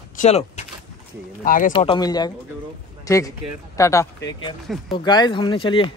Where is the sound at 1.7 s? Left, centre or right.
Centre.